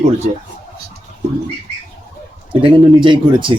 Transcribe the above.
করেছে, এটা কিন্তু নিজেই করেছে।